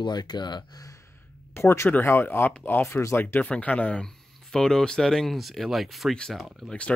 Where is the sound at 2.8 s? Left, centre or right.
Left.